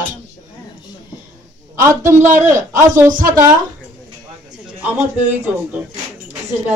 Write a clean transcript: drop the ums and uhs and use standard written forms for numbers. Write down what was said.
Addımları az olsa da, amma böyük oldu. Zirvə.